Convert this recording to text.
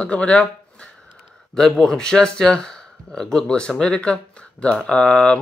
Говоря, дай бог им счастья, God bless America. Да, а.